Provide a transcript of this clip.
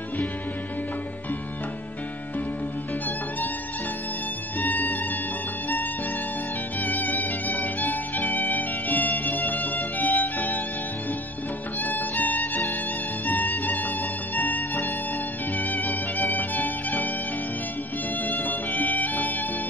(no speech)